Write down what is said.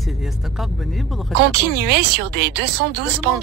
Интересно, как бы ни было, хотя бы. Continuez sur D212 pendant.